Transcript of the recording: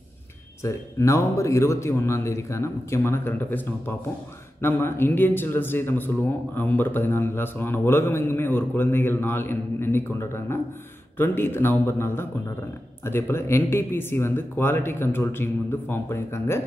சரி, நவம்பர் 21ஆம் தேதிக்கான முக்கியமான கரண்ட் அஃபேர்ஸ் நம்ம பார்ப்போம். நம்ம Indian children's day நம்ம சொல்லுவோம், நவம்பர் 14 எல்லாம் சொல்லுவோம். ஆனால் உலகம் எங்குமே ஒரு குழந்தைகள் நாள் என்னைக்கு கொண்டாடுறாங்கன்னா 20th November நாள் தான் கொண்டாடுறாங்க. அதே போல் NTPC வந்து quality control team வந்து ஃபார்ம் பண்ணியிருக்காங்க.